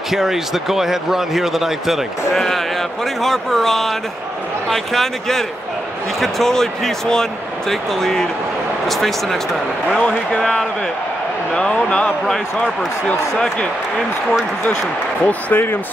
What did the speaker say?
Carries the go-ahead run here in the ninth inning. Yeah, putting Harper on, I kind of get it. He could totally piece one, take the lead, just face the next batter. Will he get out of it? No, not Bryce Harper. Steals second in scoring position. Whole stadium.